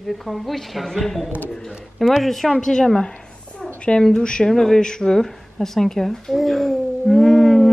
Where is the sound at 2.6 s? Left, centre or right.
Centre.